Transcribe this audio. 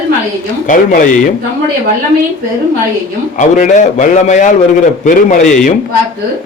மழையையும் கல்மழையையும் தம்முடைய வல்லமையின் பெருமழையையும் அவருடைய வல்லமையால் வருகிற பெருமழையையும் பார்த்து.